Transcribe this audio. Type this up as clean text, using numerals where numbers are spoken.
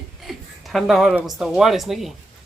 ঠান্ডা হওয়ার ব্যবস্থা, ওআরএস নাকি?